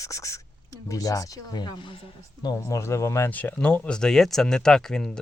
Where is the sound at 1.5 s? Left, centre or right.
Left.